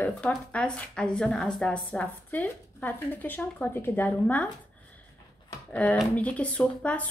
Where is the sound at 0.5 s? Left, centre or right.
Centre.